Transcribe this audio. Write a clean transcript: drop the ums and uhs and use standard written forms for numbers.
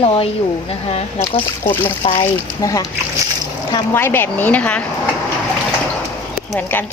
ลอยอยู่นะคะเราก็กดลงไปนะคะ ทำไว้แบบนี้นะคะ เหมือนกัน